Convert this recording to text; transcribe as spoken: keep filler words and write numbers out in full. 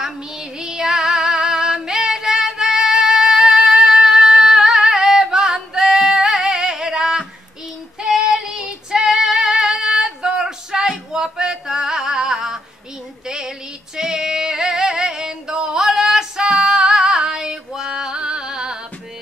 Miriam de bandera, inteligente, dolça i guapeta, intel·ligent, dolça i guapeta.